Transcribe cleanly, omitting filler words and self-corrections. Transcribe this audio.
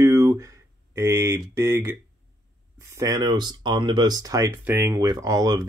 A big Thanos omnibus type thing with all of